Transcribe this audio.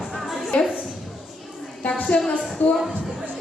Так, ще в нас хто?